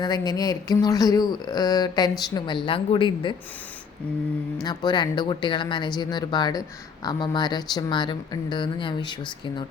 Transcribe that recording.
എങ്ങനെയായിരിക്കും എന്നുള്ളൊരു ടെൻഷനും എല്ലാം കൂടി ഉണ്ട്. അപ്പോൾ രണ്ട് കുട്ടികളെ മാനേജ് ചെയ്യുന്ന ഒരുപാട് അമ്മമാരും അച്ഛന്മാരും ഉണ്ട് എന്ന് ഞാൻ വിശ്വസിക്കുന്നു.